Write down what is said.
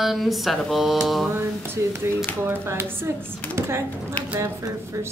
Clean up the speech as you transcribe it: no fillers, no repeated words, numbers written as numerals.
Unsettable. 1, 2, 3, 4, 5, 6. Okay, not bad for first.